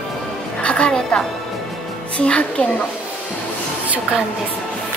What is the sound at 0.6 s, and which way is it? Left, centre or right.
A woman's voice, left.